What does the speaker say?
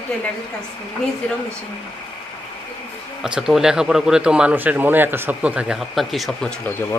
টেলারের কাজ করি, নিজেরও মেশিন। আচ্ছা, তো লেখাপড়া করে তো মানুষের মনে একটা স্বপ্ন থাকে, আপনার কি স্বপ্ন ছিল যে বড়?